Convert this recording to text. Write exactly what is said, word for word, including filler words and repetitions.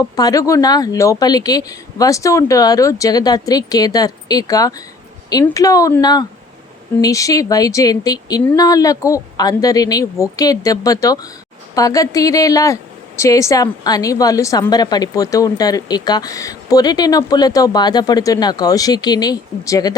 పరుగున లోపలికి వస్తూ ఉంటారు జగదాత్రి, కేదార్. ఇక ఇంట్లో ఉన్న నిషి, వైజయంతి ఇన్నాళ్లకు అందరినీ ఒకే దెబ్బతో పగ తీరేలా చేశాం అని వాళ్ళు సంబరపడిపోతూ ఉంటారు. ఇక పురిటి నొప్పులతో బాధపడుతున్న కౌశికిని జగద.